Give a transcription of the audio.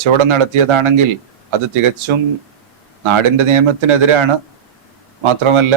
കച്ചവടം നടത്തിയതാണെങ്കിൽ അത് തികച്ചും നാടിന്റെ നിയമത്തിനെതിരാണ്. മാത്രമല്ല,